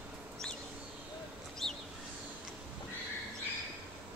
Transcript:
(no speech)